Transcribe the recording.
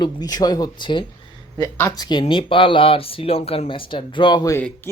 বিষয় হচ্ছে যে আজকে নেপাল আর শ্রীলঙ্কার ম্যাচটা ড্র হয়ে।